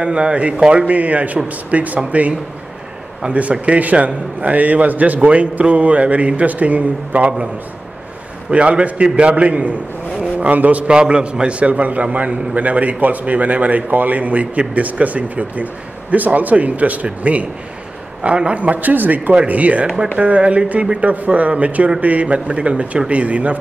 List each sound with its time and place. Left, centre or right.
0.0 s a man's voice: centre
3.6 s a man's voice: right
8.5 s a man's voice: right